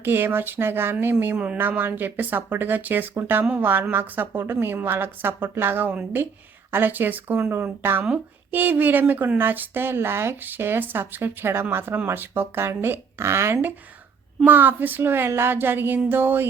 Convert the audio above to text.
ఏమొచ్చినా కానీ మేము ఉన్నామని చెప్పి సపోర్ట్గా చేసుకుంటాము. వాళ్ళు మాకు సపోర్టు, మేము వాళ్ళకి సపోర్ట్ లాగా ఉండి అలా చేసుకుంటూ ఉంటాము. ఈ వీడియో మీకు నచ్చితే like, share, subscribe చేయడం మాత్రం మర్చిపోకండి. అండ్ మా ఆఫీస్లో ఎలా జరిగిందో.